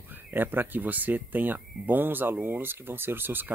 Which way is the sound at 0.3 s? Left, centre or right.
Right.